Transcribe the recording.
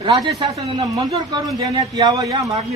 राज्य शासनानं मंजूर करून देण्यात यावं या मागणी.